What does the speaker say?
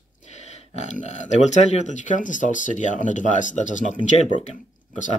And they will tell you that you can't install Cydia on a device that has not been jailbroken, because